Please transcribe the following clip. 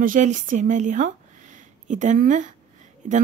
مجال استعمالها. إذا.